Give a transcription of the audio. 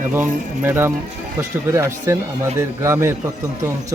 এবং ম্যাডাম কষ্ট করে আসছেন আমাদের গ্রামের প্রত্যন্ত অঞ্চল।